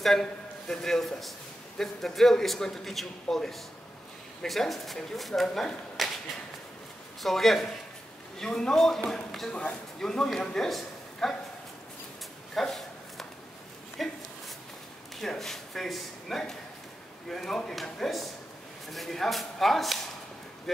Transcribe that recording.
The drill first. The drill is going to teach you all this. Make sense? Thank you. Nine. So again, you know you have, just go ahead. You know you have this, cut, cut, hit, here, face, neck. You know you have this, and then you have pass.